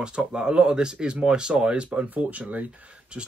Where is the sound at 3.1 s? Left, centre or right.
Right.